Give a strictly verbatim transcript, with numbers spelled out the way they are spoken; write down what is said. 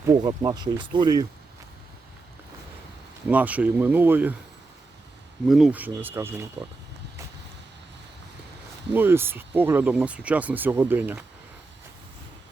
Спогад нашої історії, нашої минулої, минувщини, скажімо так. Ну і з поглядом на сучасне сьогодення.